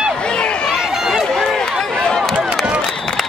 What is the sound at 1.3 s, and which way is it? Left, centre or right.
Run, centre.